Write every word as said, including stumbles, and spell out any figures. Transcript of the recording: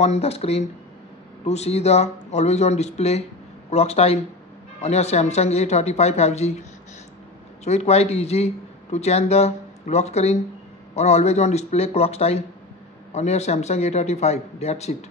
On the screen to see the always on display clock style on your Samsung A thirty-five five G. So it's quite easy to change the lock screen on always on display clock style on your Samsung A thirty-five. That's it.